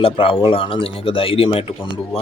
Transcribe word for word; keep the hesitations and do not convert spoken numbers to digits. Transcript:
പ്രാവുകളാണ്, നിങ്ങൾക്ക് ധൈര്യമായിട്ട് കൊണ്ടുപോകാം.